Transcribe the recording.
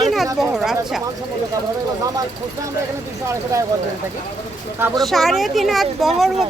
3 হাত বহর। আচ্ছা, 3.5 হাত বহর।